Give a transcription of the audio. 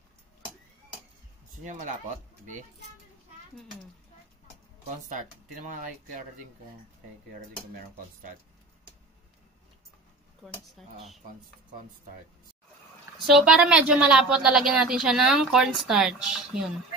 Gusto niyo malapot, B? Mm-mm. Cornstarch. Tingnan mo nga kay Kuya Rading kung merong cornstarch. Cornstarch. Ah, cornstarch. So, para medyo malapot, lalagyan natin siya ng cornstarch. Yun.